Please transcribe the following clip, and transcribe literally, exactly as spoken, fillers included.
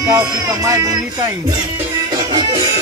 Carro fica mais bonito ainda.